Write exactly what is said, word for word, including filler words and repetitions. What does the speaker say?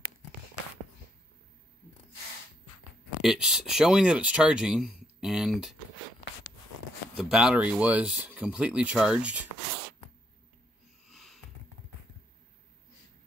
It's showing that it's charging, and the battery was completely charged.